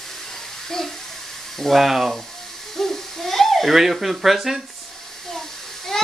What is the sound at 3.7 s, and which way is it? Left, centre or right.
Speech, centre.